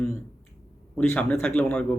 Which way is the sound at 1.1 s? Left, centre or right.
Centre.